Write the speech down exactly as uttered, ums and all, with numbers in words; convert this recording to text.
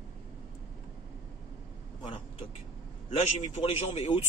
Voilà, toc. Là, j'ai mis pour les jambes et au-dessus.